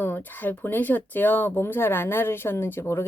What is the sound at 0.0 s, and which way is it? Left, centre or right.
Speech, left.